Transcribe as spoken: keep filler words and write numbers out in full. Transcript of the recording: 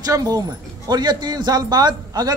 Form है और ये तीन साल बाद अगर।